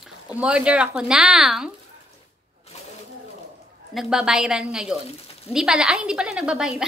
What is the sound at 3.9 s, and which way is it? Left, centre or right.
Speech, centre.